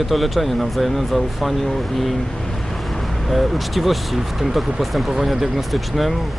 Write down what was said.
To leczenie na wzajemnym zaufaniu i uczciwości w tym toku postępowania diagnostycznym.